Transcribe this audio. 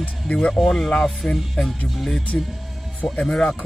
They were all laughing and jubilating for a miracle.